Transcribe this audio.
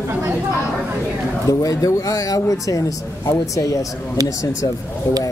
The way I would say yes in the sense of the way.